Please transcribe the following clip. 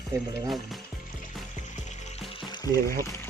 เต็มหมดเลยนะครับผม นี่เห็นไหมครับ